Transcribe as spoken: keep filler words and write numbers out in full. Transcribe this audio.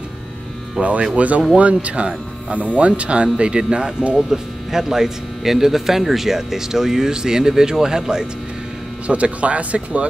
Well, it was a one ton. On the one ton, they did not mold the headlights into the fenders yet. They still use the individual headlights. So it's a classic look.